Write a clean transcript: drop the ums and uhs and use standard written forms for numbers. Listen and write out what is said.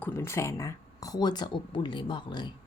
คุณเป็นแฟนนะ โคตรจะอบอุ่นเลยบอกเลย